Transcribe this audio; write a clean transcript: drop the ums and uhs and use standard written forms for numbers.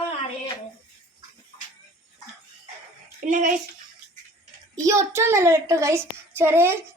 അറിയാം. പിന്നെ ഗൈസ്, ഈ ഒറ്റ നല്ല കേട്ടോ ഗൈസ്, ചെറിയ.